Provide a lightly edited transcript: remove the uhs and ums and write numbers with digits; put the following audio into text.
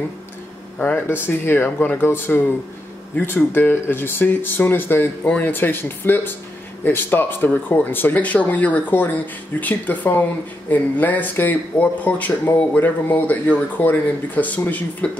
All right, let's see here. I'm going to go to YouTube there. As you see, as soon as the orientation flips, it stops the recording. So make sure when you're recording, you keep the phone in landscape or portrait mode, whatever mode that you're recording in, because as soon as you flip